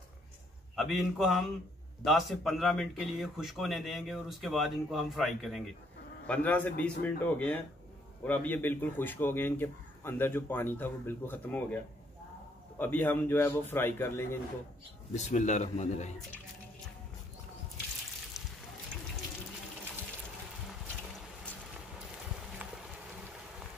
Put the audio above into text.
अभी इनको हम 10 से 15 मिनट के लिए खुश्क होने देंगे और उसके बाद इनको हम फ्राई करेंगे। 15 से 20 मिनट हो गए हैं और अब ये बिल्कुल खुश्क हो गए हैं, इनके अंदर जो पानी था वो बिल्कुल ख़त्म हो गया। तो अभी हम जो है वो फ्राई कर लेंगे इनको। बिस्मिल्लाहिर्रहमानिर्रहीम।